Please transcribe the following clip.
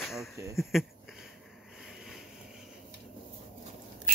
Okay.